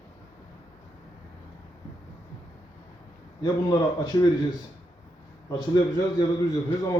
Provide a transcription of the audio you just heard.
Ya bunlara açı vereceğiz, açılı yapacağız ya da düz yapacağız ama